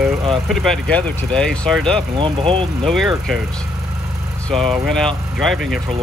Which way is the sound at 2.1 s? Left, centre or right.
Centre.